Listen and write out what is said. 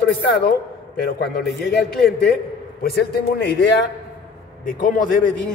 Estado, pero cuando le llegue al cliente, pues él tenga una idea de cómo debe de